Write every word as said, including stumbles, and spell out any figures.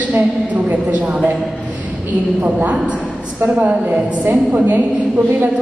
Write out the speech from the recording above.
Druge težave. In pomlad, sprva le sen po njej, povela.